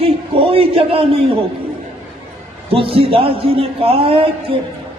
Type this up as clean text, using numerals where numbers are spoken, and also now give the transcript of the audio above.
की कोई जगह नहीं होगी। तुलसीदास जी ने कहा है कि।